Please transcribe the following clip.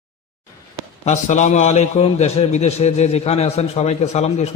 আসসালামু আলাইকুম। দেশে বিদেশে যে যেখানে আছেন সবাইকে সালাম দিয়ে।